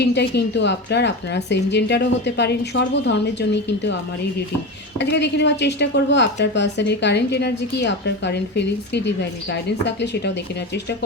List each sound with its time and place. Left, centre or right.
0.0 s a woman's voice: left
4.9 s a woman's voice: left